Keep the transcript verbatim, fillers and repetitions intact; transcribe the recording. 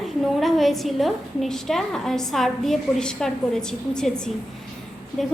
নোংরা হয়েছিল নিচটা, আর সার্ফ দিয়ে পরিষ্কার করেছি, মুছেছি। দেখুন।